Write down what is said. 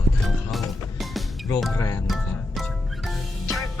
ทางเข้าโรงแรมนะครับ Turn.